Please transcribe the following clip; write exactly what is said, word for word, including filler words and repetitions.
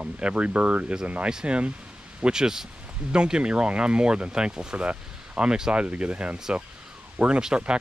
Um, every bird is a nice hen, which is, don't get me wrong, I'm more than thankful for that. I'm excited to get a hen. So we're gonna start packing.